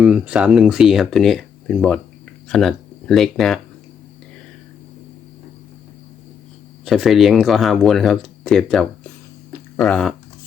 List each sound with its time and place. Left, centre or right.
0.0 s speech: centre
6.8 s speech: centre